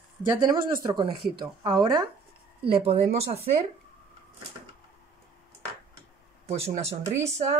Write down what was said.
Ya tenemos nuestro conejito. Ahora le podemos hacer pues una sonrisa.